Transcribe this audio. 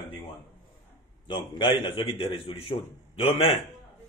Ndenge wana. Donc ngai nazwaki des résolutions demain.